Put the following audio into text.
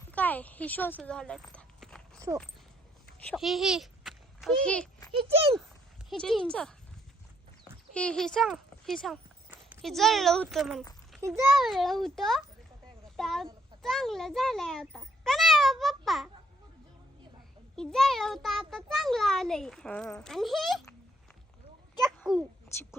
काय ही शोच झालं. सो. ही ही ही. ही चिंच, ही चिंच. चिंच. ही ही सांग, ही सांग, ही जळलं होतं म्हण. हे जळलं होतं तर चांगलं झालंय आता, का नाही हो पप्पा? हे जळलं होतं, आता चांगलं आलंय. हा. आणि ही चक्कू. चिकू.